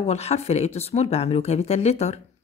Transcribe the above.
أول حرف لقيته small بعمله capital letter.